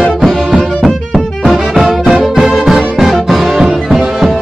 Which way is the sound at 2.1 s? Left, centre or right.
Centre.